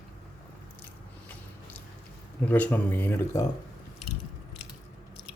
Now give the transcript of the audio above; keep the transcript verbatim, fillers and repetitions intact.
ഒരു കഷ്ണം മീനെടുക്കുക.